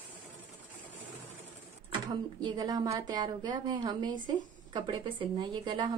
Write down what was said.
अब हम ये गला हमारा तैयार हो गया। अब हमें इसे कपड़े पे सिलना है। ये गला।